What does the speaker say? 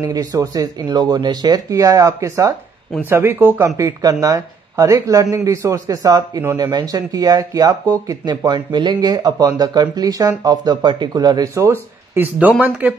Resources in लोगों ने share किया है आपके साथ, उन सभी को कंप्लीट करना है। हर एक लर्निंग रिसोर्स के साथ इन्होंने मेंशन किया है कि आपको कितने पॉइंट मिलेंगे upon the completion of the particular resource. इस 2 मंथ के।